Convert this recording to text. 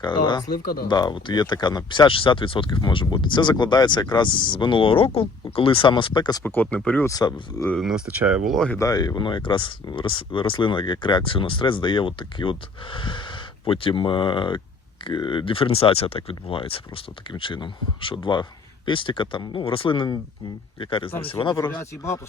Да? Сливка, да. Да, от є така на 50-60% може бути. Це закладається якраз з минулого року, коли саме спека, спекотний період, не вистачає вологи, да, і воно якраз рослина як реакцію на стрес дає от такі от потім диференціація так відбувається просто таким чином, що два пестика там, ну, рослини, яка різниця? Вона Диференціації багато.